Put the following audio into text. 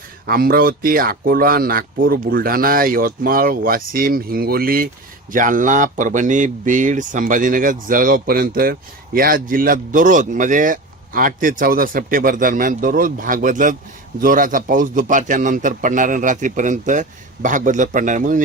अमरावती, अकोला, नागपूर, बुलढाणा, यवतमाळ, वाशिम, हिंगोली, जालना, परभणी, बीड, संभाजीनगर, जळगावपर्यंत या जिल्ह्यात दररोज म्हणजे 8 ते 14 सप्टेंबर दरम्यान दररोज भाग बदलत जोराचा पाऊस दुपारच्या नंतर पडणार आणि रात्रीपर्यंत भाग बदलत पडणार. म्हणून.